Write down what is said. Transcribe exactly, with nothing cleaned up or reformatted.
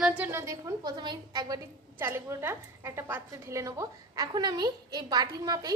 জন্য দেখুন, প্রথমেই এক বাটি চালের গুঁড়োটা একটা পাত্রে ঢেলে নেবো। এখন আমি এই বাটির মাপেই।